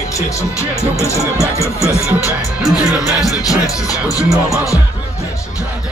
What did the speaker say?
Kitchen. Your bitch in the back of the Vista. You can't imagine the trenches, but you know about.